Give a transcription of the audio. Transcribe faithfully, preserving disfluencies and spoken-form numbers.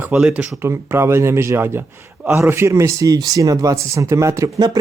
Хвалити, що то правильне міжряддя. Агрофірми сіють всі на двадцять сантиметрів.